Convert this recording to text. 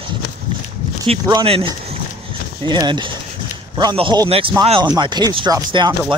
Keep running and run the whole next mile, and my pace drops down to